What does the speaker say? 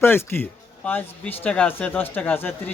Price কি? 5 20 টাকা আছে, 10 টাকা আছে, 30।